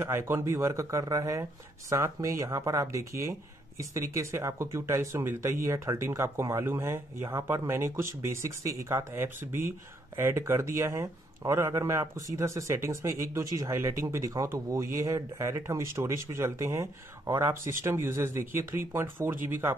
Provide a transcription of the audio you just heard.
Icon भी work कर रहा है। साथ में यहाँ पर आप देखिए इस तरीके से आपको क्यू टाइल्स तो मिलता ही है, 13 का आपको मालूम है। यहाँ पर मैंने कुछ बेसिक से एक आध ऐप्स भी ऐड कर दिया है। और अगर मैं आपको सीधा से सेटिंग्स में एक दो चीज हाईलाइटिंग पे दिखाऊं तो वो ये है, डायरेक्ट हम स्टोरेज पे चलते हैं और आप सिस्टम यूजेस देखिए 3.4 GB का।